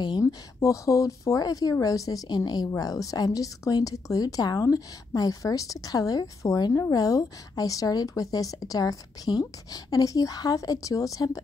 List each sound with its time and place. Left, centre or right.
0.2 s speech: left
2.7 s speech: left